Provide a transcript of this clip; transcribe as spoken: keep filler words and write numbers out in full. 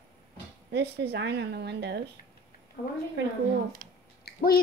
This design on the windows. I wanna make my own Pretty cool. house. Well, you.